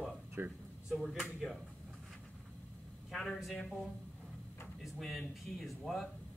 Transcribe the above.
What? True. So we're good to go. Counterexample is when P is what?